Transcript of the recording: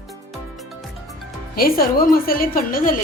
हे सर्व मसाले थंड झाले.